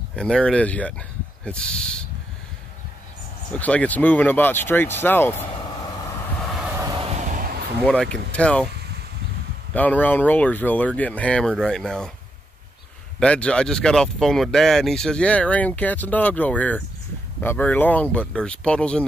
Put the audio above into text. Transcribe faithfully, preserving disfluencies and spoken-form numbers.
And there it is yet. It's looks like it's moving about straight south from what I can tell. Down around Rollersville, they're getting hammered right now. Dad, I just got off the phone with Dad, and he says, yeah, it rained cats and dogs over here. Not very long, but there's puddles in the